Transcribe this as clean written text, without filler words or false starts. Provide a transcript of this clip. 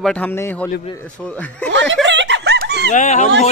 But हमने होली।